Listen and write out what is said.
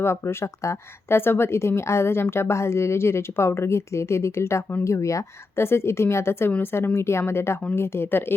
वापरू शकता. त्यासोबत इथे मी अर्धा चमचा भाजलेले जिऱ्याची पावडर घेतली, ते देखील टाकून घेऊया. तसेच इथे मी आता चवीनुसार मीठ यामध्ये टाकून घेते. तर